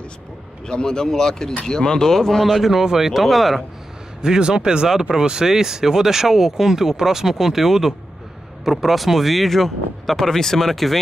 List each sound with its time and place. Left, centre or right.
0.7 s speech: centre
2.4 s speech: centre
4.2 s a man's voice: centre